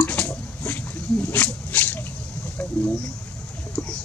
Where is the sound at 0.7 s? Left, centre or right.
Left.